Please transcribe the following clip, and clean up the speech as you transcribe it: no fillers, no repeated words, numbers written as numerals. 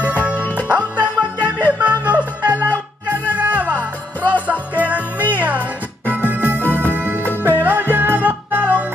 Aún tengo aquí en mis manos el agua que regaba, rosas que eran mías, pero ya no.